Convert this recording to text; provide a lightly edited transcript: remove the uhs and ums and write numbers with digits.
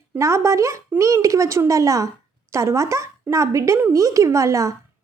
నా భార్య నీ ఇంటికి వచ్చి ఉండాలా? తరువాత నా బిడ్డను నీకివ్వాలా?